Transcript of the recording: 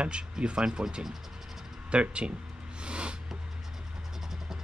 You find 14. 13.